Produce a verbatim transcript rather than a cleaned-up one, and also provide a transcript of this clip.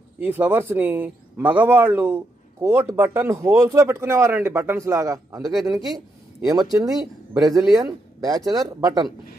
ఈ ఫ్లవర్స్ని మగవాళ్ళు coat button హోల్స్లో పెట్టుకునేవారండి, buttons లాగా. అందుకే దీనికి ఏమొచ్చింది? Brazilian bachelor button.